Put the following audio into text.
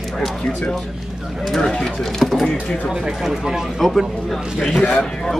Q-tips? You're a Q-tip. What are you Q-tip? Open. Yeah.